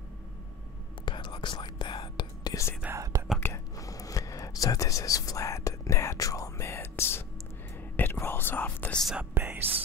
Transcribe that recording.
Kind of looks like that. Do you see that? Okay. So this is flat natural mids. It rolls off the sub bass.